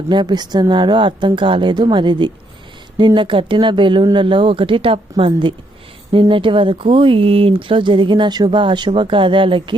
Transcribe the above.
ఆజ్ఞాపిస్తున్నాడో అర్థం కాలేదు మరిది. నిన్న కట్టిన బెలూన్లలో ఒకటి టప్ మంది. నిన్నటి వరకు ఈ ఇంట్లో జరిగిన శుభ అశుభ కార్యాలకి.